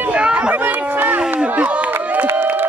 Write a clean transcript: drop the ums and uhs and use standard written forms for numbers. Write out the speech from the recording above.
Everybody clap.